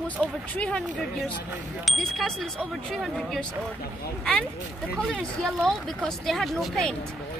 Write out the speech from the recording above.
Was over 300 years. This castle is over 300 years old, and the color is yellow because they had no paint.